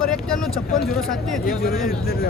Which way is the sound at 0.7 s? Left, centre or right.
Left.